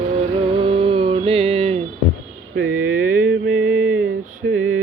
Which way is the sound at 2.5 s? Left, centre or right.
Right.